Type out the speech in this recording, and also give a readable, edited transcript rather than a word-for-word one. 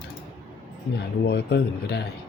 อยากดูวอลเปเปอร์อื่นก็ได้